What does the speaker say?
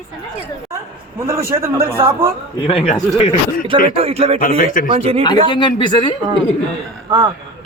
ముందరకు చేతులు ముందరకు సాపు. ఇట్లా పెట్టు, ఇట్లా పెట్టి మంచి నీట్గా. కనిపిస్తుంది. ఆ.